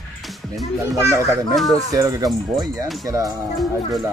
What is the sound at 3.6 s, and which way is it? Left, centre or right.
Speech, centre.